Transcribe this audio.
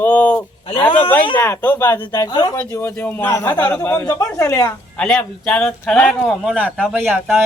આ તો ભાઈ ના તો બાજુ તાર તો કોઈ જેવો તેવો માણસ. ના, તારું તો કોમ જબર છે લ્યા. અલ્યા, વિચારો જ ખરા કે અમો નાથાભાઈ આવતા.